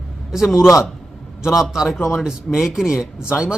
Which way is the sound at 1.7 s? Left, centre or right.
Centre.